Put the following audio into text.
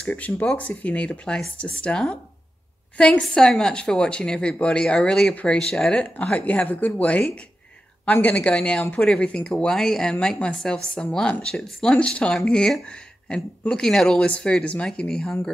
Description box if you need a place to start. Thanks so much for watching, everybody. I really appreciate it. I hope you have a good week. I'm going to go now and put everything away and make myself some lunch. It's lunchtime here, and looking at all this food is making me hungry.